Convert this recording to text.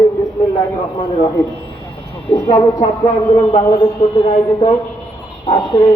বিসমিল্লাহির রহমানির রহিম। ইসলামী ছাত্র আন্দোলন বাংলাদেশ কর্তৃক আয়োজিত আজকের।